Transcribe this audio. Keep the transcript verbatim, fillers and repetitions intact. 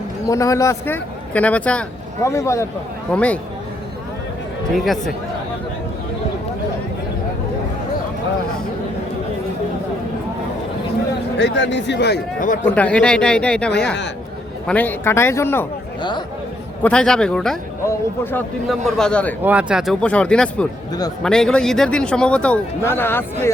মনে হলো আজকে কেনা বেচা কমই বাজারটা। কমে, ঠিক আছে। এইটা নিছি ভাই আমার। কোনটা? এটা এটা এটা এটা ভাইয়া, মানে কাটাইয়ের জন্য? হ্যাঁ। কোথায় যাবে গরুটা? ও উপশহর তিন নম্বর বাজারে। ও আচ্ছা আচ্ছা, উপশহর দিনাজপুর। দিনাজপুর। মানে এগুলো ঈদের দিন সম্ভবত? না না, আজকে।